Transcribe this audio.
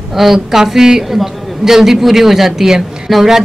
काफ़ी जल्दी पूरी हो जाती है। नवरात्र।